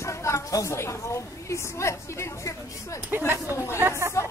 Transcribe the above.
He slipped. He didn't trip. He slipped.